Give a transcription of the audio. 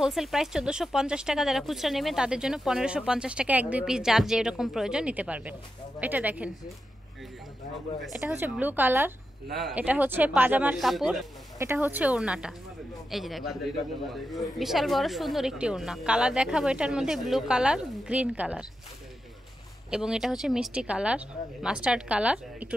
Wholesale price 1450 টাকা, যারা খুচরা নেবেন তাদের জন্য 1550 টাকা, এক দুই পিস যার যেরকম প্রয়োজন নিতে পারবেন। এটা দেখেন, এটা হচ্ছে ব্লু কালার, এটা হচ্ছে পাজামার কাপড়, এটা হচ্ছে ওড়নাটা। এই যে দেখেন, বিশাল বড় সুন্দর একটি ওড়না। কালার দেখাবো এটার মধ্যে blue colour, green colour এবং এটা হচ্ছে মিষ্টি colour, mustard colour, একটু।